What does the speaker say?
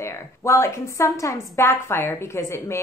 While it can sometimes backfire because it may